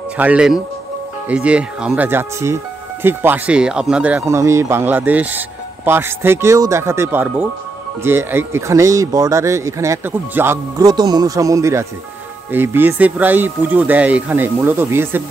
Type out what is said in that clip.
ছাড়লেন। এই যে আমরা যাচ্ছি ঠিক পাশে, আপনাদের এখন আমি বাংলাদেশ পাশ থেকেও দেখাতে পারবো যে এখানেই বর্ডারে এখানে একটা খুব জাগ্রত মনসা মন্দির আছে। এই বিএসএফরাই পুজো দেয় এখানে, মূলত বিএসএফ।